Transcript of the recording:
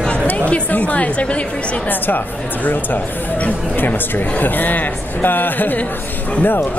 Thank you so much. I really appreciate that. It's tough. It's real tough. Chemistry. No.